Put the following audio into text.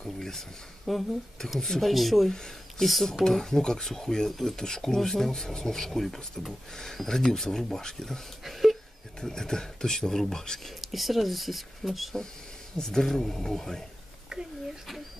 Вылез он. Угу. Так он сухой. Большой и сухой. Да, ну как сухой, я эту шкуру снял, он в шкуре просто был. Родился в рубашке, да? Это точно в рубашке. И сразу сиську нашел. Здоровый бугай. Конечно.